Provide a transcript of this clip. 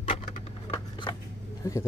Look at